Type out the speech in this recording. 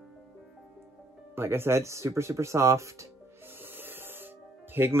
Like I said, super, super soft. Pigment.